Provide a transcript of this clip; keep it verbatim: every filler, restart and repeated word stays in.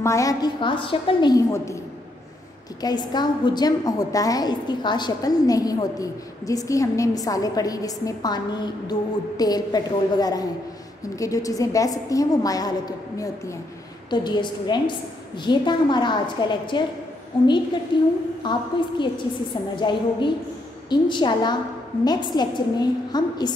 माया की ख़ास शक्ल नहीं होती, ठीक है, इसका हुजम होता है, इसकी ख़ास शक्ल नहीं होती, जिसकी हमने मिसालें पढ़ी जिसमें पानी, दूध, तेल, पेट्रोल वगैरह हैं। इनके जो चीज़ें बह सकती हैं वो माया हालत में होती हैं। तो डियर स्टूडेंट्स, ये था हमारा आज का लेक्चर। उम्मीद करती हूँ आपको इसकी अच्छी सी समझ आई होगी। इंशाअल्लाह नेक्स्ट लेक्चर में हम इस।